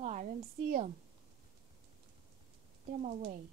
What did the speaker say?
Oh, I didn't see him. Get out of my way.